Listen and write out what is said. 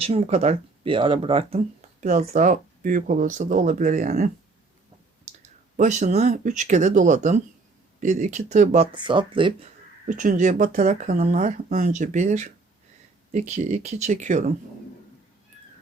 Şimdi bu kadar bir ara bıraktım. Biraz daha büyük olursa da olabilir yani. Başını 3 kere doladım. 1 2 tığ battısı atlayıp üçüncüye batarak hanımlar önce 1 2 2 çekiyorum.